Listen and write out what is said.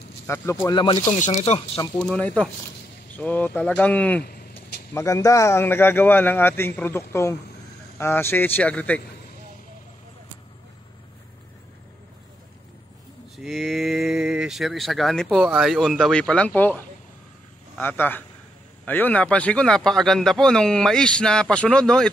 Tatlo po ang laman nitong isang ito, isang puno na ito. So talagang maganda ang nagagawa ng ating produktong CHC Agritech. Si Sir Isagani po ay on the way pa lang po. At ayun, napansin ko napakaganda po nung mais na pasunod, no?